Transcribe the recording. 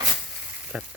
Katta.